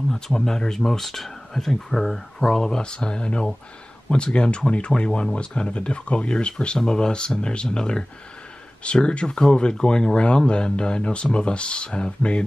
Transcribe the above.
That's what matters most, I think, for all of us. I know, once again, 2021 was kind of a difficult year for some of us, and there's another surge of COVID going around, and I know some of us have made